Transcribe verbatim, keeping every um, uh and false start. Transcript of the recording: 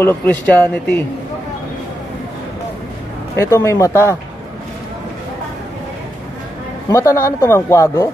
Of Christianity. Ito may mata. Mata ng ano to, ma'am? Kwago?